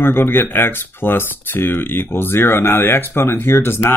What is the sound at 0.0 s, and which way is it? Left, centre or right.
Speech, left.